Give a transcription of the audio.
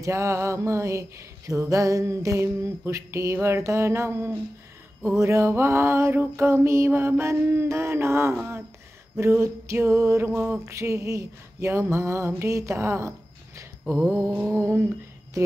યજામહે સુગંધિં પુષ્ટિવર્ધનમ ઉર્વારુકમિવ બંધનાत् મૃત્યુર્મોક્ષીયમામૃતા. ઓમ.